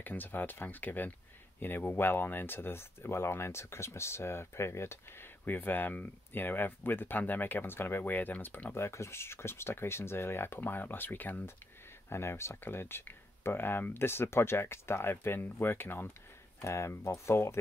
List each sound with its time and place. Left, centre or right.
0.0 s speech: left
5.4 s speech: left
8.7 s speech: left
12.1 s speech: left
16.6 s speech: left